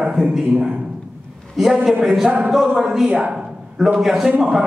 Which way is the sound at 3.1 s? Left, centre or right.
Right.